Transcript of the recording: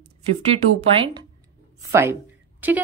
52.5, ठीक है।